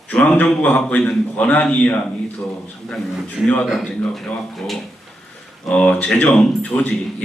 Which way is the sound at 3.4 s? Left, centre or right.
Left.